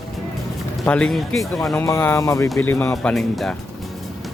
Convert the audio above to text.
Palengke kung anong mga mabibili mga paninda.